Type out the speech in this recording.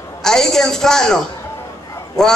Aige mfano wa